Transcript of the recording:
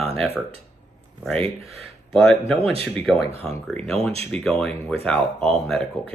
Non-effort, right? But no one should be going hungry. No one should be going without all medical care.